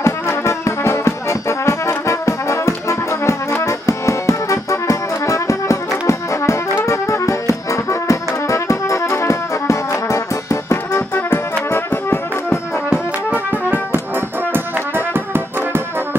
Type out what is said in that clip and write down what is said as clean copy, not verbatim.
(no speech)